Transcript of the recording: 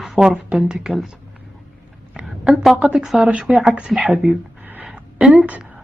Four of Pentacles. أنت طاقتك صايرة شوي عكس الحبيب. أنت.